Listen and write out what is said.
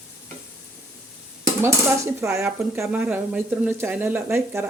मस्त अशी फ्राय आपण करणार आहोत. मैत्रिणी, चॅनलला लाईक करा.